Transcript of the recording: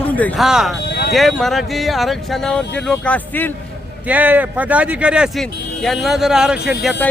हा, जे मराठी आरक्षणावर जे लोक असतील, ते पदाधिकारी असतील, त्यांना जर आरक्षण देता.